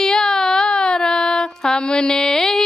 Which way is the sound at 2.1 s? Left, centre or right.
Centre.